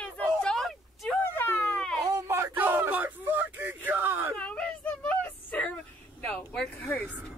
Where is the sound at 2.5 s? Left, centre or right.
Right.